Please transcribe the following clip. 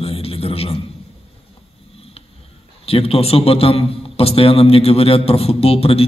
И для горожан. Те, кто особо там постоянно мне говорят про футбол, про детей.